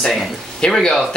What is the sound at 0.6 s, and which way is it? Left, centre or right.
Speech, centre.